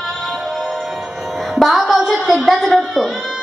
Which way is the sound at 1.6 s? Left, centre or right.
Centre.